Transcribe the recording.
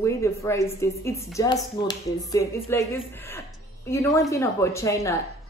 Way the fries taste, it's just not the same. It's like this, you know, one thing about China,